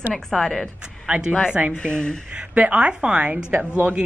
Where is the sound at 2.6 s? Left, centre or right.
Right.